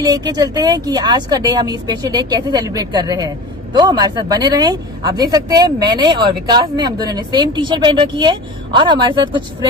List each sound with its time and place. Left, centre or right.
0.0 s a woman's voice: centre